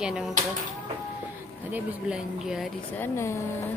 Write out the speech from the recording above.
Gendong terus. Tadi habis belanja di sana.